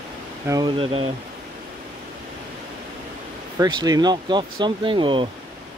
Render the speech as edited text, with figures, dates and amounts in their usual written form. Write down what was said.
Now, is it freshly knocked off something or?